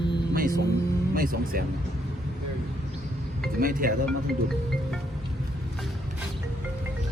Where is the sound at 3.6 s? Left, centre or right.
Right.